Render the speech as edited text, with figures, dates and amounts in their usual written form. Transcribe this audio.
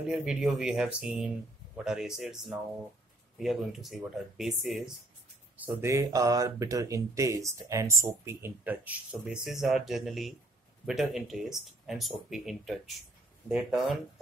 Earlier video we have seen what are acids. Now we are going to see what are bases. So they are bitter in taste and soapy in touch. So bases are generally bitter in taste and soapy in touch. They turn